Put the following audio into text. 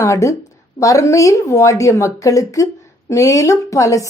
நாடு வறுமையில் வாடிய மக்களுக்கு மேலும் பல.